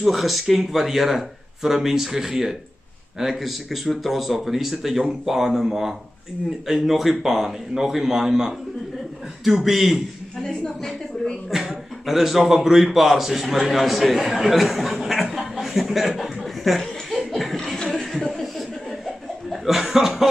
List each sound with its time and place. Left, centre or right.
0.0 s a man's voice: centre
10.4 s a woman's voice: centre
11.5 s a man's voice: centre
15.3 s chuckle: centre
17.6 s chuckle: centre
19.0 s chuckle: centre